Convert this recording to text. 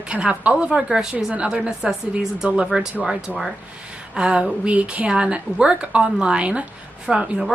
Can have all of our groceries and other necessities delivered to our door. We can work online from,